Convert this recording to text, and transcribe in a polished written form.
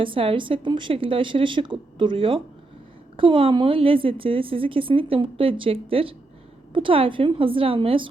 Servis ettim. Bu şekilde aşırı şık duruyor. Kıvamı, lezzeti sizi kesinlikle mutlu edecektir. Bu tarifim hazır almaya.